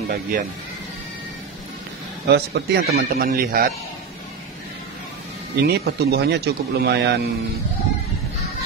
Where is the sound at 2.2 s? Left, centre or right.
Right.